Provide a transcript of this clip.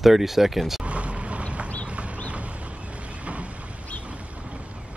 30 seconds.